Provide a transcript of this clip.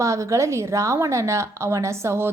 ಭಾಗಗಳಲ್ಲಿ ರಾವಣನ ಅವನ.